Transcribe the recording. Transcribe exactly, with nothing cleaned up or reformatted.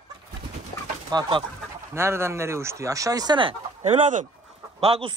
Bak bak. Nereden nereye uçtu ya? Aşağı insene. Evladım. Bak.